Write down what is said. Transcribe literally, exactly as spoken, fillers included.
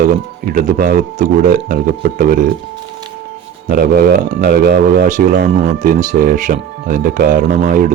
ഇടതുഭാഗത്തുകൂടെ നൽകപ്പെട്ടവർ നരക നരകാവകാശികളാണെന്ന് ഉണർത്തിയതിനു ശേഷം അതിന്റെ കാരണമായി.